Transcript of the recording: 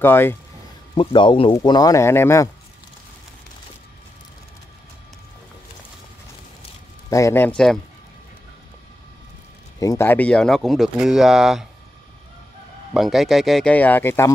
Coi mức độ nụ của nó nè anh em ha. Đây anh em xem. Hiện tại bây giờ nó cũng được như bằng cái cây tăm.